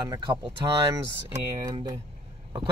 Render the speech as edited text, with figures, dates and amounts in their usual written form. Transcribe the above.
A couple times, and a